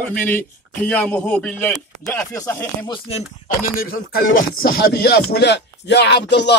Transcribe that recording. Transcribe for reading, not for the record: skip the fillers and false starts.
المؤمن قيامه بالليل. جاء في صحيح مسلم أن النبي صلى الله عليه وسلم قال لواحد الصحابي: يا فلان، يا عبد الله.